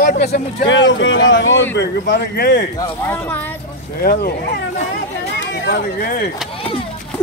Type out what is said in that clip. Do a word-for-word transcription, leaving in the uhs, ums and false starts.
Golpe a ese muchacho. ¿Qué es lo que le va a dar golpe? ¿Qué para qué? Déjalo. ¿Para qué?